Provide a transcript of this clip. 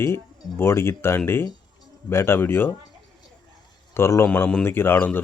బోడిగిత్త అండి. బేటా వీడియో త్వరలో మన ముందుకి రావడం జరుగుతుంది.